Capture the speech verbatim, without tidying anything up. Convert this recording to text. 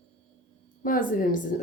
Malzememizin